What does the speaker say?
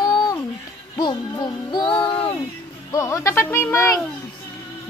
Boom, boom, boom. Boom. Tapat mo yung mic.